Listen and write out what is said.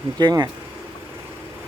เก่งอ่ะ